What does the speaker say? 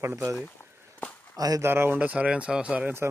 పండుతుంది. అది ధర ఉండదు సరైన.